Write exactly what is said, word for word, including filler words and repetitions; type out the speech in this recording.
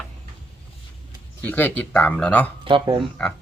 ที่เคยติดตามแล้วเนาะ ครับผม อ่ะ